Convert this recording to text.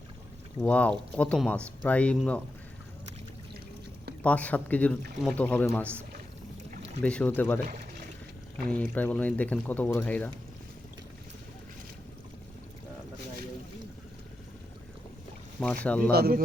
Wow, কত মাছ, প্রায় 5-7 কেজির মতো হবে মাছ, বেশি হতে পারে। আমি প্রায় বললাম, এই দেখেন কত বড় ঘাইরা, মাশাআল্লাহ।